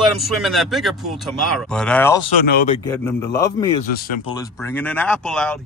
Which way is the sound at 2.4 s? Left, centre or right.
Left.